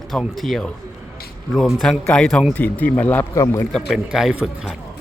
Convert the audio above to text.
ท่องเที่ยว รวมทั้งไกด์ท้องถิ่นที่มารับก็เหมือนกับเป็นไกด์ฝึกหัด